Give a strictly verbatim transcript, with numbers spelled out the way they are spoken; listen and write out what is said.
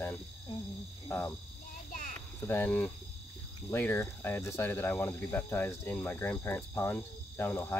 Then. Mm-hmm. Um, so then later I had decided that I wanted to be baptized in my grandparents' pond down in Ohio.